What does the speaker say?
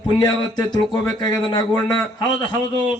ಪುಣ್ಯಾವತ್ತೆ ತಿಳ್ಕೊಬೇಕಾಗ್ಯದ ನಾಗುವಣ್ಣ. ಹೌದು ಹೌದು.